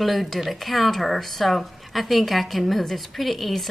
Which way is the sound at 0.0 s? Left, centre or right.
Centre.